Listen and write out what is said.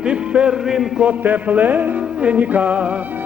Ти, перинко тепленька.